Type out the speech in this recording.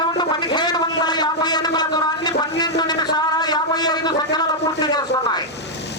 Round 1550 అడుగుల దూరాన్ని 12 నిమిషాల 55 సెకండ్లలో పూర్తి చేస్తున్నాయి.